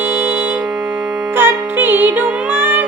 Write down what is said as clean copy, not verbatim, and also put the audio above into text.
கற்றிடும்.